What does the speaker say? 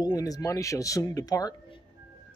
And his money shall soon depart.